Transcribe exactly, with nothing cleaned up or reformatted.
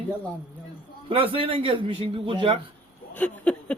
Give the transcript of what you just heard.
Yalan yalan. Pırasayla gezmişsin bir kucak.